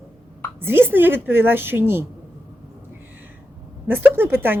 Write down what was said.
Звісно, я відповіла, що ні. Наступне питання.